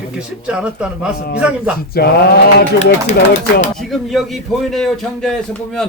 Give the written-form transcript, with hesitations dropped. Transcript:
그렇게 쉽지 않았다는 말씀 이상입니다. 진짜 아주 멋지다, 멋져. 지금 여기 보이네요. 정자에서 보면.